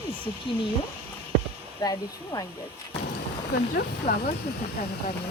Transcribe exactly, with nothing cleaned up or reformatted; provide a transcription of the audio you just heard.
சுக்கினியும் ரேடிஷும் வாங்கியாச்சு. கொஞ்சம் ஃப்ளவர்ஸ் வச்சுருக்காங்க பாருங்க.